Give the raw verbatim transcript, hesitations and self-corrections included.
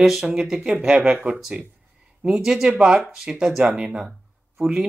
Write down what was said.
সঙ্গে থেকে ভ্যা ভ্যা করছে। নিজে যে বাঘ সেটা জানে না। পুলিন।